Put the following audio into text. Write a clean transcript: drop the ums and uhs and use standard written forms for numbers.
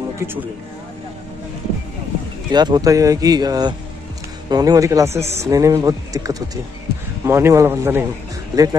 की छूट गई। यार होता यह है कि मॉर्निंग वाली क्लासेस लेने में बहुत दिक्कत होती है, मॉर्निंग वाला बंदा नहीं हूँ, लेट।